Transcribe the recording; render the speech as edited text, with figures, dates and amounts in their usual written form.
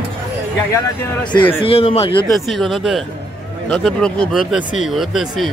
Ya la tiene la Sigue, sigue nomás, yo te sigo, no te preocupes, yo te sigo, yo te sigo.